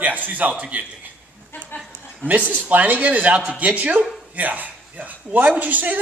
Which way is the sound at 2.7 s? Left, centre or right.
Right.